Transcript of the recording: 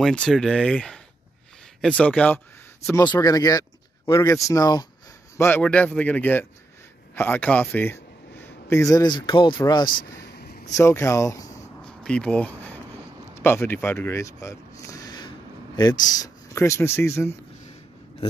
Winter day in SoCal. It's the most we're gonna get. We don't get snow, but we're definitely gonna get hot coffee because it is cold for us SoCal people. It's about 55 degrees, but it's Christmas season. The